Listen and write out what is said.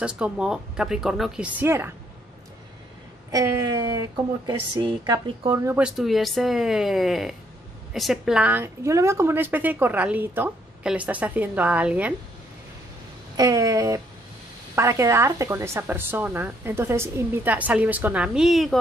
Como Capricornio quisiera. Como que si Capricornio pues tuviese ese plan, yo lo veo como una especie de corralito que le estás haciendo a alguien para quedarte con esa persona. Entonces invita, salives con amigos.